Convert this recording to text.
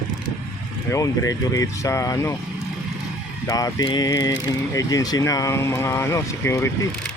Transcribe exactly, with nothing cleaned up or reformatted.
Ayun, diretso rito sa ano, dating agency ng mga ano, security.